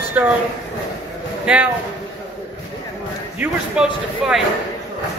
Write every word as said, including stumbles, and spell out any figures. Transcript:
Stone. Now, you were supposed to fight.